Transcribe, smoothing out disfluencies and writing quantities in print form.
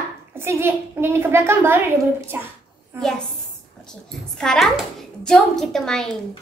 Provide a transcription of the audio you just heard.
Lepas dia ni ke belakang baru dia boleh pecah. Yes. Okay. Sekarang jom kita main.